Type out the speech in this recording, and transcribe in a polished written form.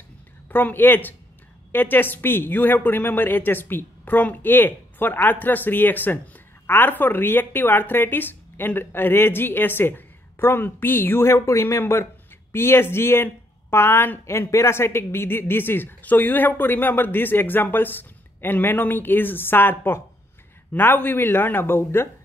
From H, HSP, you have to remember HSP. From A for Arthus reaction, R for reactive arthritis and Regi assay. From P, you have to remember PSGN, PAN and parasitic disease. So you have to remember these examples, and mnemonic is SARP. Now we will learn about the